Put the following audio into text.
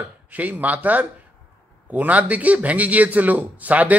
সেই মাথার কোনার দিকে ভেঙে গিয়েছিল। সাডেন।